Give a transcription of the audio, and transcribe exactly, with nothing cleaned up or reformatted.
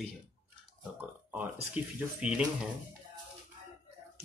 है। और इसकी जो फीलिंग है।